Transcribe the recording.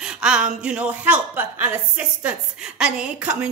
You know, help and assistance, and it ain't coming.